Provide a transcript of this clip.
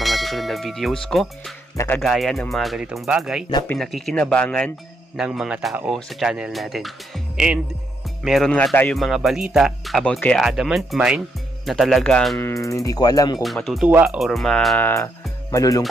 Mga susunod na videos ko na kagaya ng mga ganitong bagay na pinakikinabangan ng mga tao sa channel natin. And meron nga tayo mga balita about kay Adamant Mine na talagang hindi ko alam kung matutuwa or malulungkot.